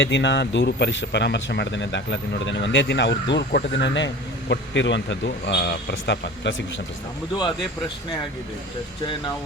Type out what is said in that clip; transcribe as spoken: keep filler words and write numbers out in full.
ದಿನ ದೂರು ಪರಿಶ್ ಪರಾಮರ್ಶೆ ಮಾಡ್ದೇನೆ, ದಾಖಲಾತಿ ನೋಡ್ದೇನೆ, ಒಂದೇ ದಿನ ಅವ್ರು ದೂರು ಕೊಟ್ಟ ದಿನನೇ ಕೊಟ್ಟಿರುವಂಥದ್ದು ಆ, ಪ್ರಸ್ತಾಪ, ಪ್ರಾಸಿಕ್ಯೂಷನ್ ಪ್ರಸ್ತಾಪ. ನಮ್ಮದು ಅದೇ ಪ್ರಶ್ನೆ ಆಗಿದೆ. ಚರ್ಚೆ ನಾವು.